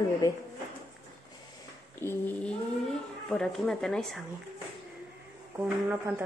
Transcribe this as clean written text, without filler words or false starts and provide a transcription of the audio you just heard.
El bebé. Y por aquí me tenéis a mí, con unos pantalones.